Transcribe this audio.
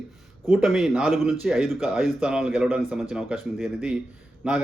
కూటమి 4 నుంచి 5 స్థానాలను గెలవడానికి సంబంధించిన అవకాశం ఉంది అనేది నా.